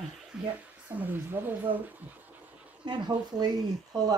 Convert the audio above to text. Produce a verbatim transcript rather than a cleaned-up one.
Get some of these bubbles out and hopefully pull up.